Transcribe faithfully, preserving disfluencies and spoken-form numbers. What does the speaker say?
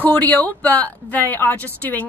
Cordial, but they are just doing